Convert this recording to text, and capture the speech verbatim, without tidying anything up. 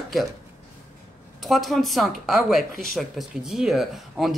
trois trente-cinq. Ah ouais, prix choc, parce que dit, euh, en